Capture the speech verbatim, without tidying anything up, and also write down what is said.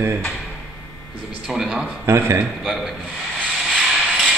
Yeah. Because it was torn in half. Okay. The bladder back in.